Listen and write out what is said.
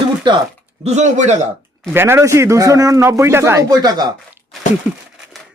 ভুট্টা 290 টাকা। বেনারসি 290 টাকায়। 290 টাকা।